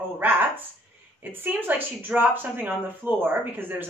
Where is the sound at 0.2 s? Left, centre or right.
Right.